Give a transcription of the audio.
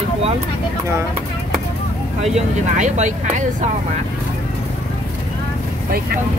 3000 ហើយយើងចំណាយ3ខែទៅសល់ប៉ុន្មាន3ខែ។